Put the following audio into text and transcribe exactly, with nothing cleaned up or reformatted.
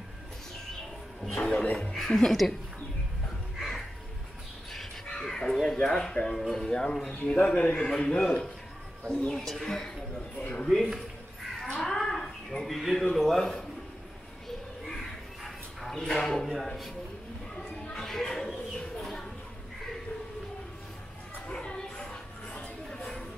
सीधा करे के पड़ी ना। होगी तो दीजिए तो लोअर पानी जाम हो गया है।